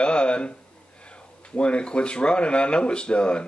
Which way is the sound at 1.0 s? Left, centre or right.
Left.